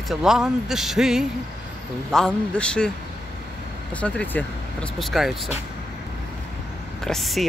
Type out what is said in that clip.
Ландыши, ландыши. Посмотрите, распускаются. Красиво.